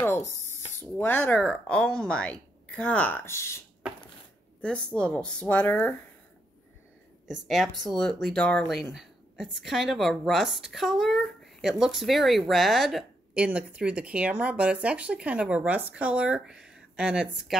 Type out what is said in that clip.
Little sweater. Oh my gosh. This little sweater is absolutely darling. It's kind of a rust color. It looks very red through the camera, but it's actually kind of a rust color, and it's got